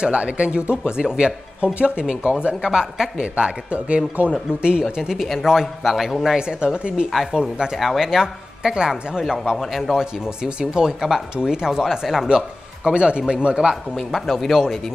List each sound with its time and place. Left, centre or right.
0.0 s speech: right; by 6.3 s centre
6.3 s speech: centre
9.6 s speech: centre
13.9 s speech: centre